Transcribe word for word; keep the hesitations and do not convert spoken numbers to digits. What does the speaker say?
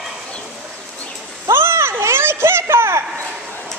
Go on, Haley, kick her!